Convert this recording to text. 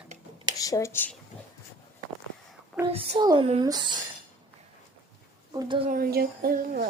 Şu açayım. Burası salonumuz. Burada oyuncaklarım var.